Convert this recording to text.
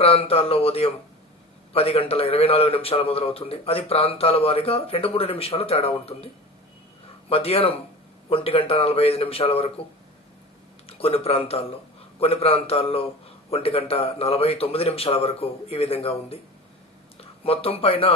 ప్రాంతాల్లో ఉదయం 10 గంటల 24 నిమిషాలు మొదలవుతుంది. అది ప్రాంతాల వారీగా 2-3 నిమిషాలు తేడా ఉంటుంది. మధ్యాహ్నం 1 గంట 45 నిమిషాల వరకు కొన్ని ప్రాంతాల్లో, కొన్ని ప్రాంతాల్లో 1 గంట 49 నిమిషాల వరకు ఈ విధంగా ఉంది. మొత్తం పైన.